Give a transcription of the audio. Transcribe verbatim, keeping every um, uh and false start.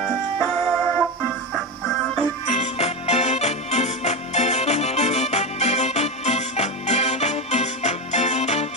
(no speech)